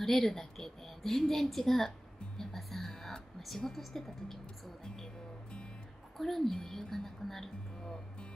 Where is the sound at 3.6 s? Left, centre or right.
Centre.